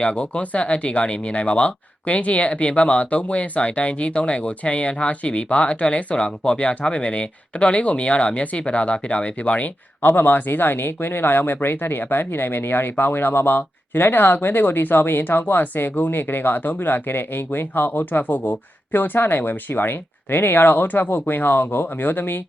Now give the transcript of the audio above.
ကို concept art တွေကနေမြင်နိုင်မှာပါ။ကွင်းကြီးရဲ့အပြင်ဘက်မှာသုံးပွင့်ဆိုင်တိုင်ကြီးသုံးတိုင်ကိုခြံရံထားရှိပြီးဘာအတွက်လဲဆိုတာမဖော်ပြထားပေမဲ့လည်းတော်တော်လေးကိုမြင်ရတာမျက်စိပဒါသာဖြစ်တာပဲဖြစ်ပါတယ်။အောက်ဘက်မှာဈေးဆိုင်တွေကွင်းတွင်လာရောက်မဲ့ပရိသတ်တွေအပန်းဖြေနိုင်မဲ့နေရာတွေပါဝင်လာမှာပါ။ United ဟာကွင်းသစ်ကိုတည်ဆောက်ပြီး1910ခုနှစ်ကတည်းကအသုံးပြုလာခဲ့တဲ့အိမ်ကွင်းဟောင်း Old Trafford ကိုဖြိုချနိုင်ဖွယ်မရှိပါတယ်။သတင်းတွေကတော့ Old Trafford ကွင်းဟောင်းကိုအမျိုးသမီး